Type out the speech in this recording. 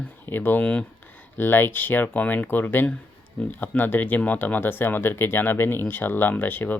এবং like, share, comment করবেন। আপনাদের যে মতামত আছে আমাদেরকে জানাবেন, ইনশাল্লাহ আমরা সেভাবে।